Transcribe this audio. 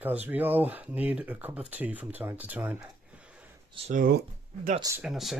Because we all need a cup of tea from time to time. So that's an essential.